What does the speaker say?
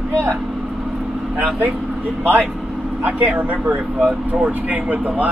Yeah. And I think it might, I can't remember if Torch came with the line.